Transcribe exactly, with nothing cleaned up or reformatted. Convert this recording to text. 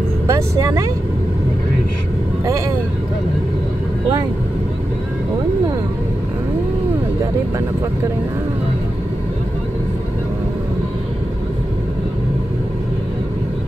بس يعني؟ العيش. إيه إيه وين؟ والله آه قريب أنا أفكر هناك.